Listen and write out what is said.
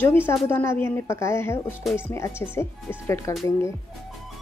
जो भी साबूदाना अभी हमने पकाया है उसको इसमें अच्छे से स्प्रेड कर देंगे।